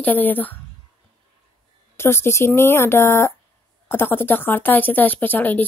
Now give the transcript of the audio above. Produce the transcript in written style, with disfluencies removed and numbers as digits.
Jatuh-jatuh. Terus di sini ada kota-kota Jakarta, itu ada special edition.